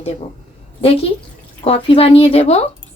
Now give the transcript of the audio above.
দেব। দেখি কফি বানিয়ে দেব।